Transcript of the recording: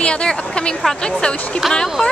Any other upcoming projects that we should keep an eye out for?